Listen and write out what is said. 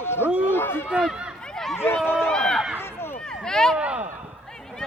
진짜. 네?